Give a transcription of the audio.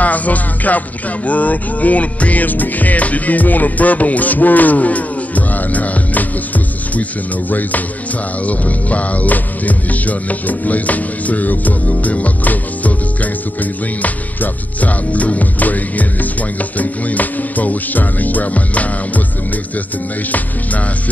Hustle capital the world. Want a Benz with candy, you want a bourbon with swirls. Riding high niggas with some sweets and a razor. Tie up and fire up, then it's young nigga blazing. Serve up in my cup, so this gangster be leaning. Drop the top blue and gray, and the swingers they gleaming. Forward shining, grab my nine, what's the next destination? 9.